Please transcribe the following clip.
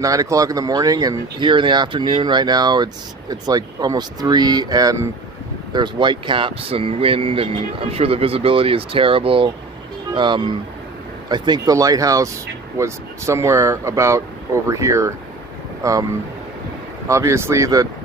9 o'clock in the morning, and here in the afternoon right now it's like almost 3, and there's white caps and wind, and I'm sure the visibility is terrible. I think the lighthouse was somewhere about over here. Obviously the